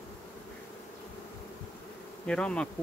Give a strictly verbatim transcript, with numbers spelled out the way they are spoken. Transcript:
E rama cu